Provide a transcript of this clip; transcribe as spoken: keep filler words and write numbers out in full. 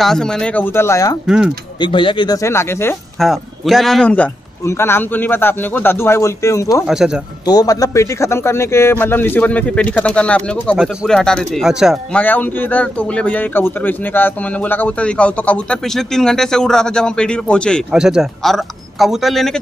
यहाँ से मैंने कबूतर लाया हम्म एक भैया के इधर से, नाके से। हाँ, क्या नाम है उनका? उनका नाम तो नहीं पता अपने को, दादू भाई बोलते हैं उनको। अच्छा अच्छा। तो मतलब पेटी खत्म करने के मतलब मुसीबत में थी, पेटी खत्म करना अपने को, कबूतर पूरे हटा रहे थे। अच्छा। मैं गया उनके इधर तो बोले भैया ये कबूतर बेचने का है, तो मैंने बोला कबूतर दिखाओ, तो कबूतर पिछले तीन घंटे से उड़ रहा था जब हम पेटी पे पहुंचे। अच्छा अच्छा। और कबूतर लेने के।